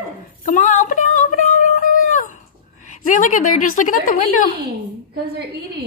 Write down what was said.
Come on, open it, open it, open it, open it. See, look at they're just looking at the window. Because they're eating.